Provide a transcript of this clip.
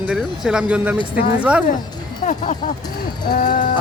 Gönderelim. Selam göndermek istediğiniz var mı?